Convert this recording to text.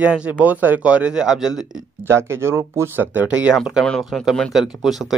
यहाँ से बहुत सारे कॉलेज है, आप जल्दी जाके जरूर पूछ सकते हो, ठीक है। यहाँ पर कमेंट बॉक्स में कमेंट करके पूछ सकते हो।